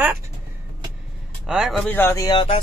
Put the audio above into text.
Đấy, và bây giờ thì ta.